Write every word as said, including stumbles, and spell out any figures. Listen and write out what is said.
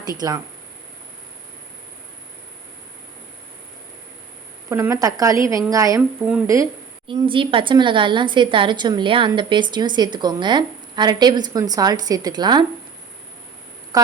மாற்றிக்கலாம். இப்போ நம்ம தக்காளி, வெங்காயம், பூண்டு, இஞ்சி, பச்சை மிளகாயெல்லாம் சேர்த்து அரைச்சோம் இல்லையா, அந்த பேஸ்ட்டையும் சேர்த்துக்கோங்க. அரை table spoon salt சேர்த்துக்கலாம்.